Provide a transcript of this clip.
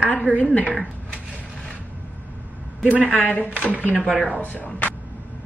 Add her in there. I'm gonna add some peanut butter also.